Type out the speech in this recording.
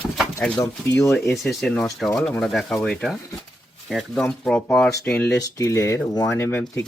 একদম pure SS এর নচটা ওয়াল আমরা দেখাবো। এটা একদম প্রপার স্টেনলেস স্টিলের 1 mm।